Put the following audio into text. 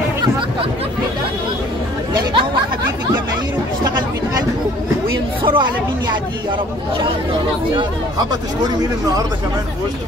أكتر من كده، لأن هو حبيب الجماهير وبيشتغل من قلبه وينصره على مين يعديه يا رب ان شاء الله. حابة تشكري مين النهارده كمان في وسط؟